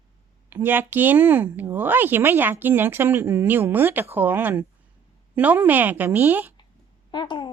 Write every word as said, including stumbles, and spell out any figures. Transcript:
อยากกิน โอ้ยสิมาอยากกินหยังส่ำนิ้วมือเจ้าของอั่น นมแม่ก็มี